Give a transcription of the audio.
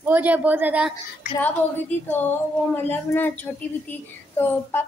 वो जो है बहुत ज़्यादा ख़राब हो गई थी, तो वो मतलब ना छोटी भी थी, तो।